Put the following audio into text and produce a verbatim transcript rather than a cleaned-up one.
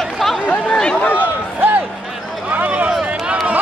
Hey!